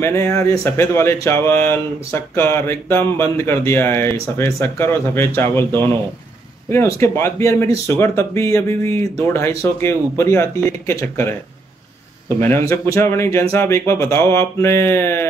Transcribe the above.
मैंने यार ये सफ़ेद वाले चावल, शक्कर एकदम बंद कर दिया है, ये सफ़ेद शक्कर और सफ़ेद चावल दोनों। लेकिन उसके बाद भी यार मेरी शुगर तब भी अभी भी 200-250 के ऊपर ही आती है, क्या चक्कर है? तो मैंने उनसे पूछा, मैंने जैन साहब एक बार बताओ आपने।